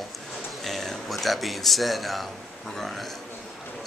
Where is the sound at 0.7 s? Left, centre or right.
Centre.